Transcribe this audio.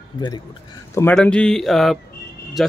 Very good. तो madam जी,